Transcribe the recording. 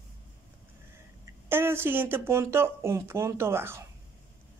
En el siguiente punto, un punto bajo.